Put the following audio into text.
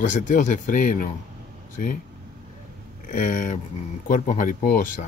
Reseteos de freno, ¿sí? Cuerpos mariposa.